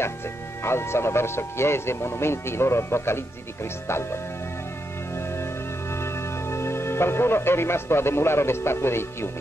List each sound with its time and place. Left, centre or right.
0.7 s speech: left
5.4 s music: left